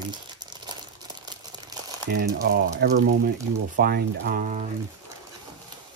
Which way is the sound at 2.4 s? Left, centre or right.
Right.